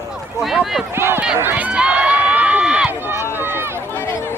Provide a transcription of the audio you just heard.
Well, help her.